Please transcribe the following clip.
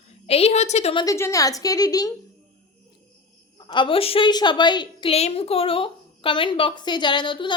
এই হচ্ছে তোমাদের জন্য আজকের রিডিং। অবশ্যই সবাই ক্লেম করো কমেন্ট বক্সে। যারা নতুন।